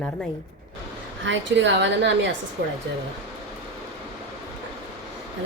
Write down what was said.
नाही. हा ॲक्च्युली गावाला ना आम्ही असंच फोडायचो आहे बघा.